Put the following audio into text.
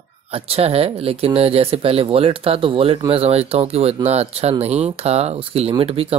अच्छा है, लेकिन जैसे पहले वॉलेट था तो वॉलेट मैं समझता हूँ कि वो इतना अच्छा नहीं था, उसकी लिमिट भी कम।